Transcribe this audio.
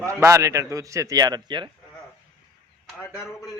12 litre દૂધ છે તૈયાર અત્યારે. હા, 18-19.